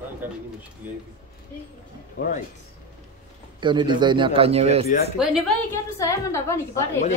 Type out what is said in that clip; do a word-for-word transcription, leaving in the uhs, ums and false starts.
Alright. Hiyo ni design ya Kanye West. Wewe nivae kiatu sasa ama ndavaa nikipata. Ngoja.